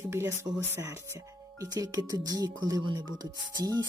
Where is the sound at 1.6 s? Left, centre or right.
Centre.